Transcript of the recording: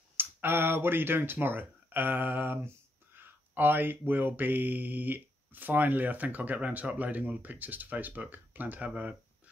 What are you doing tomorrow? I will be, finally, I think I'll get round to uploading all the pictures to Facebook. Plan to have a